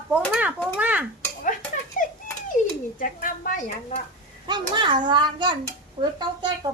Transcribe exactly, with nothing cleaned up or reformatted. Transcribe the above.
โปมาโปมา จักน้ำมาอย่างเนาะ ทำมาละยันเปิดเตาแก๊สก็